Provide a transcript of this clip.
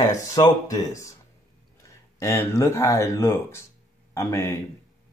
I soaked this, and look how it looks. I mean,